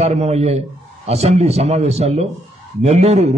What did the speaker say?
ప్రారంభమయ్యే అసెంబ్లీ సమావేశాల్లో నెల్లూరు.